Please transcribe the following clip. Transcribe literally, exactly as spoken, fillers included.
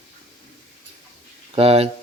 काय?